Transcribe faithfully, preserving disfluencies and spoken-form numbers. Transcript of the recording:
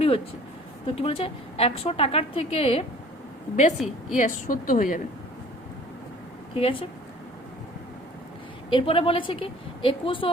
হচ্ছে। তো কি বলেছে? একশো টাকার থেকে বেশি, ইয়েস, সত্য হয়ে যাবে, ঠিক আছে। এরপরে বলেছে কি একুশ।